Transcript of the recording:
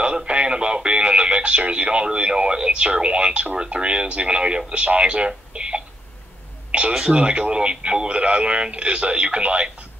The other pain about being in the mixer is you don't really know what insert 1, 2, or 3 is, even though you have the songs there. So this is like a little move that I learned, is that you can like